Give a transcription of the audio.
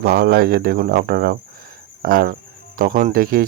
ভালো লাগছে দেখুন আপনারাও। আর তখন দেখি।